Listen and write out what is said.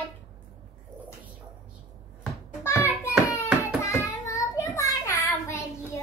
Bye, friends. I hope you like our video.